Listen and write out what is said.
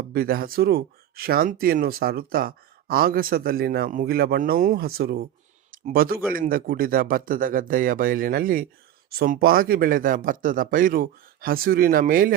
ಹಬ್ಬಿದ ಹಸುರು ಶಾಂತಿಯನ್ನು ಸಾರುತ್ತಾ ಆಗಸದಲ್ಲಿನ ಮುಗಿಲ ಬಣ್ಣವೂ ಹಸುರು. ಬದುಗಳಿಂದ ಕೂಡಿದ ಭತ್ತದ ಗದ್ದೆಯ ಬಯಲಿನಲ್ಲಿ ಸೊಂಪಾಗಿ ಬೆಳೆದ ಭತ್ತದ ಪೈರು ಹಸುರಿನ ಮೇಲೆ.